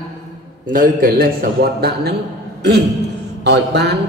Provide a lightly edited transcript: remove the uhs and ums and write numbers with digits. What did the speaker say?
នៅកិលេសវត្តដាក់ហ្នឹងឲ្យបាន។